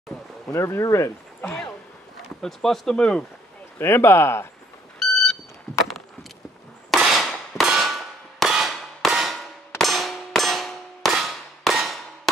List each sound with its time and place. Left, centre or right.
0.5 s speech: left
2.4 s speech: centre
3.7 s speech: left
4.9 s smoke detector: centre
7.0 s a sound: centre
7.6 s clang: centre